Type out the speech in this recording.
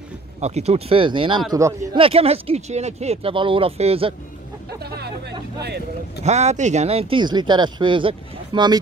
Aki tud főzni, én nem tudok. Nekem ez kicsi, én egy hétre valóra főzök. Hát a három együtt már ér valami. Hát igen, én 10 literes főzök. Ma.